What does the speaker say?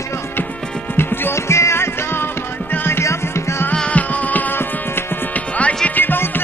Tokea zama.